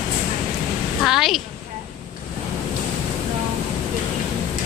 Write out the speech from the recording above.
Hi.